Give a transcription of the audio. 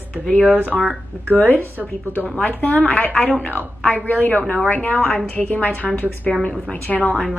The videos aren't good, so people don't like them. I don't know. I really don't know right now. I'm taking my time to experiment with my channel. I'm